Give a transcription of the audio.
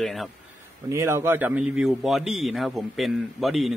ยนะครับ วันนี้เราก็จะมารีวิว body นะครับผมเป็น body